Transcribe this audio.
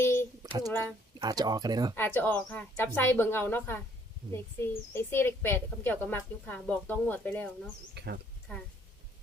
ข้างล่าง อาจจะออกกันเลยเนาะ อาจจะออกค่ะ จับไส้เบิ่งเอาเนาะค่ะ เลข4เลข4เลข8คำเกี่ยวกับมักอยู่ค่ะ บอกต้องงวดไปแล้วเนาะ ครับ ค่ะ